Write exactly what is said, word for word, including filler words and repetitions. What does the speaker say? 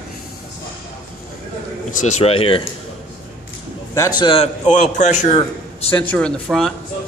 What's this right here? That's a oil pressure sensor in the front.